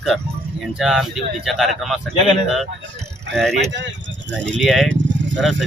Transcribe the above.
यांच्या अंत्यविधीच्या कार्यक्रमासाठी इथं तयारी झालेली आहे. सरासरी.